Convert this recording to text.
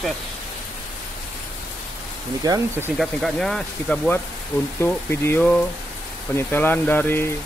Tes. Demikian sesingkat-singkatnya kita buat untuk video penyetelan dari